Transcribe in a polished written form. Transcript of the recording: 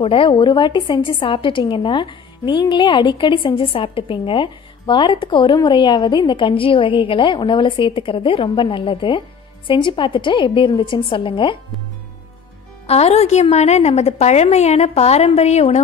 கூட ஒரு வாட்டி செஞ்சு சாப்பிட்டுட்டிங்கன்னா நீங்களே அடிக்கடி செஞ்சு சாப்பிட்டுப்பீங்க. வாரத்துக்கு ஒரு முறையாவது இந்த கஞ்சி வகைகளை உணவில் சேர்த்துக்கிறது ரொம்ப நல்லது. செஞ்சு பார்த்துட்டு எப்படி இருந்துச்சுன்னு சொல்லுங்கள். ஆரோக்கியமான நமது பழமையான பாரம்பரிய உணவு.